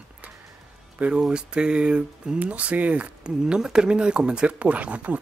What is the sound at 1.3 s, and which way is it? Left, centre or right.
Speech, centre.